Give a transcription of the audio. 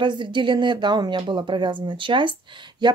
Разделены, да, у меня была провязана часть. Я